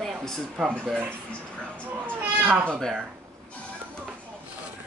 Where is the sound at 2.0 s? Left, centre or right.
Right.